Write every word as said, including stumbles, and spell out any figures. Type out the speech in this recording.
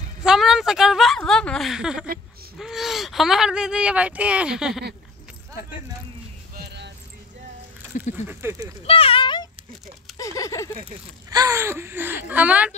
सबनम से करवा सब। हमार दीदी ये बैठी हैं। हमार।